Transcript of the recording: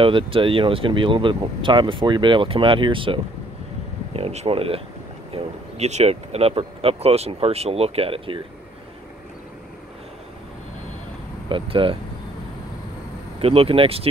That you know, it's going to be a little bit of time before you'll be able to come out here, so you know, just wanted to, you know, get you an up close and personal look at it here. But good looking XT.